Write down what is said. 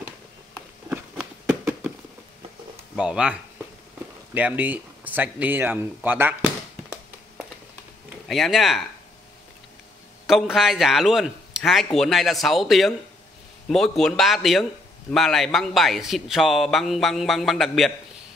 Bỏ vào, đem đi, sách đi làm quà tặng anh em nhá. Công khai giá luôn. Hai cuốn này là 6 tiếng, mỗi cuốn 3 tiếng, mà lại băng 7 xịn sò, băng đặc biệt.